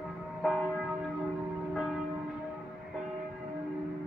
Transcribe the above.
(no speech)